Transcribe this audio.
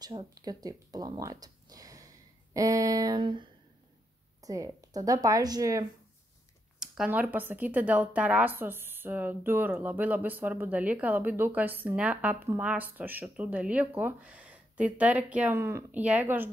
Čia kitaip planuoti. Taip, tada, pavyzdžiui, ką noriu pasakyti dėl terasos durų. Labai labai svarbų dalyką, labai daug kas neapmąsto šitų dalykų. Tai tarkim, jeigu aš